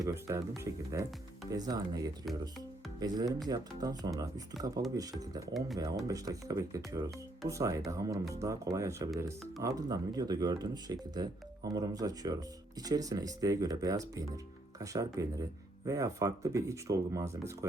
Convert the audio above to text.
Gösterdiğim şekilde beze haline getiriyoruz. Bezelerimizi yaptıktan sonra üstü kapalı bir şekilde 10 veya 15 dakika bekletiyoruz. Bu sayede hamurumuzu daha kolay açabiliriz. Ardından videoda gördüğünüz şekilde hamurumuzu açıyoruz. İçerisine isteğe göre beyaz peynir, kaşar peyniri veya farklı bir iç dolgu malzemesi.